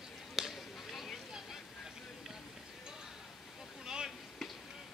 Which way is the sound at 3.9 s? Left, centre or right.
Centre.